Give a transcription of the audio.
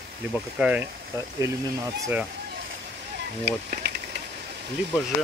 Либо какая-то иллюминация. Вот. Либо же